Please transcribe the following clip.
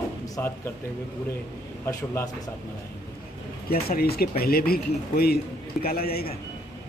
साथ करते हुए पूरे हर्षोल्लास के साथ मनाएंगे। क्या सर इसके पहले भी कोई निकाला जाएगा?